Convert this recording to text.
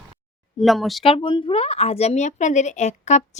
নমস্কার বন্ধুরা, আজ আমি আপনাদের এক কাপ।